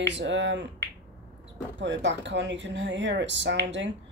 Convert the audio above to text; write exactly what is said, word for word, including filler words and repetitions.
Um, put it back on, you can hear it sounding.